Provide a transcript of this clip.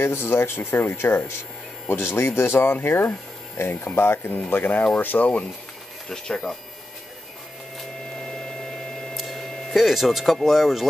This is actually fairly charged. We'll just leave this on here and come back in like an hour or so and just check up. Okay, so it's a couple hours